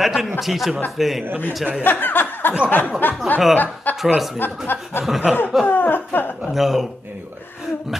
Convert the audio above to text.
That didn't teach him a thing, let me tell you. Trust me. No. Anyway.